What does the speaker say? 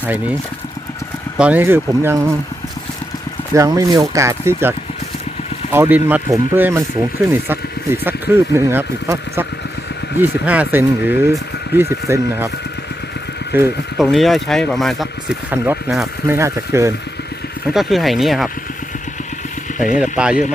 ไหนี้ ตอนนี้คือผมยังไม่มีโอกาสที่จะ เอาดินมาถมเพื่อให้มันสูงขึ้นอีกสักคืบหนึ่งนะครับ อีกสัก 25 เซนหรือ 20 เซนนะครับ คือตรงนี้ก็ใช้ประมาณสัก10คันรถนะครับ ไม่น่าจะเกิน มันก็คือไหนี้ครับ ไหนี้แต่ปลาเยอะ